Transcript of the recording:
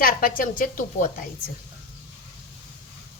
4-5 चमचे तूप ओतायचं.